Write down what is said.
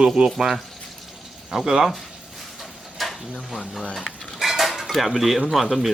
ลกๆ มา เอาเกลือลอง กินน้ำฮ้อนด้วย แซ่บอีหลี ฮ้อนๆ ต้นมี